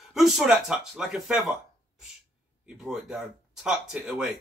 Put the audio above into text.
Who saw that touch? Like a feather. He brought it down, tucked it away.